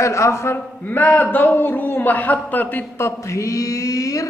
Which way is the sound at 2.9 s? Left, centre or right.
Left.